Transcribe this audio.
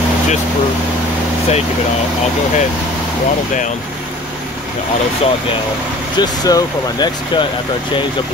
Just for sake of it, I'll go ahead and throttle down, the AutoSaw down, just so for my next cut after I change up